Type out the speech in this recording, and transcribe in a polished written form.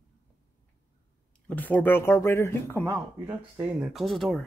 With the 4-barrel carburetor, you can come out. You don't have to stay in there. Close the door.